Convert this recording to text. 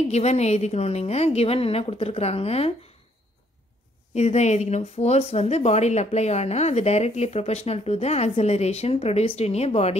Given எழுதிக்கணும். நீங்கள் given என்ன கொடுத்துருக்குறாங்க, இதுதான் எழுதிக்கணும். ஃபோர்ஸ் வந்து பாடியில் அப்ளை ஆனால் அது directly proportional to the acceleration produced in a body.